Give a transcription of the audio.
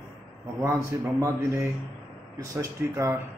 भगवान श्री ब्रह्मा जी ने इस सृष्टि का